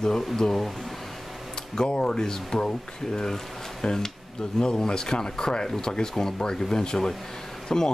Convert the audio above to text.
The guard is broke, and there's another one that's kind of cracked. Looks like it's going to break eventually. So I'm gonna